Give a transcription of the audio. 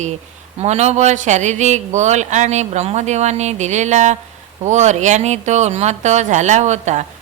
मनोबल, शारीरिक बल आणि ब्रह्मदेवाने दिलेला वर यांनी तो उन्मत्त झाला होता.